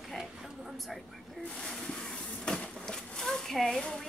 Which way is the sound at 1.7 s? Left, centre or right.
Centre.